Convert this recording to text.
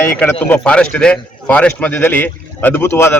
ಈ ಕಡೆ ತುಂಬಾ ಫಾರೆಸ್ಟ್ ಇದೆ. ಫಾರೆಸ್ಟ್ ಮಧ್ಯದಲ್ಲಿ ಅದ್ಭುತವಾದ.